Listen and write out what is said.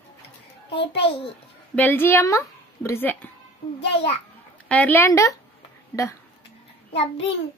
Taipei. Belgium Brussels. Jaya. Ireland Dublin.